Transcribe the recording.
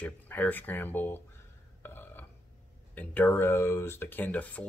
Harescramble, Enduros, the Kenda